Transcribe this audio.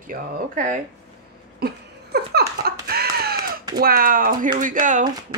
Y'all, okay. Wow, here we go.